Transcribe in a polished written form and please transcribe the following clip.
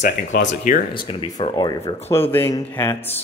Second closet here is going to be for all of your clothing, hats.